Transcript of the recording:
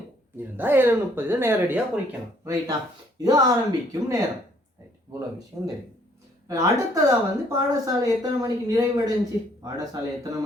இருந்தால் 7:30 இதை நேரடியாக குறிக்கலாம். ரைட்டா? இது ஆரம்பிக்கும் நேரம். ரைட், இவ்வளோ விஷயம் தெரியும். அடுத்ததாக வந்து பாடசாலை எத்தனை மணிக்கு நிறைவடைஞ்சு, பாடசாலை எத்தனை